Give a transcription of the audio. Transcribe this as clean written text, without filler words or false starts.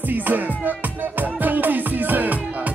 Caesar. Kobe Caesar.